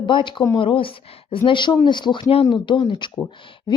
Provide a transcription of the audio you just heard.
Батько Мороз знайшов неслухняну донечку.